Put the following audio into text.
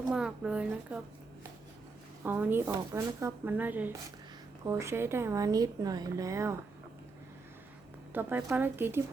มากเลยนะครับ เอาอันนี้ออกแล้วนะครับ มันน่าจะ พอใช้ได้มานิดหน่อยแล้ว ต่อไปภารกิจที่